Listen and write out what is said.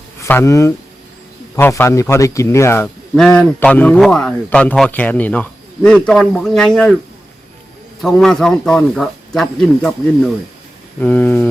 ฝัน พ่อฝันนี่พ่อได้กินเนื้อ แม่น ตอน เนื้องัว ตอนทอแขนนี่เนาะ นี่ตอนบอกไงไงส่งมาสองตอนก็จับกินจับกินเลย อื